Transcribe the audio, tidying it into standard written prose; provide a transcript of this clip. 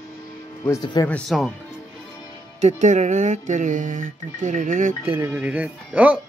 Where's the famous song? Oh!